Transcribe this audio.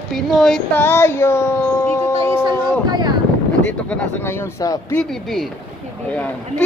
Pinoy tayo! Dito tayo sa loob kaya. Nandito ka na sa ngayon sa PBB. Ayan. Ano?